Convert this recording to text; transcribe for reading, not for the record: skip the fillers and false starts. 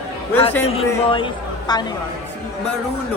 Well, syempre. Singing voice, paano yun? Marunong.